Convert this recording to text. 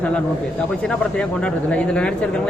நல்லா நோட் போயிருக்கு. அப்போ சின்ன படத்தை ஏன் கொண்டாடுறது இல்லை? இதில் நடிச்சிருக்காங்களா?